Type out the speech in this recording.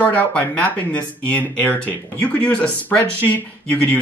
Start out by mapping this in Airtable. You could use a spreadsheet, you could use